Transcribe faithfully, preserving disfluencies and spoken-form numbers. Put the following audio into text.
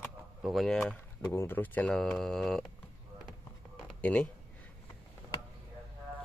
Pokoknya dukung terus channel ini.